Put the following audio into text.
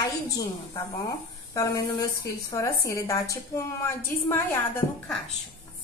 Caidinho, tá bom? Pelo menos meus filhos foram assim, ele dá tipo uma desmaiada no cacho.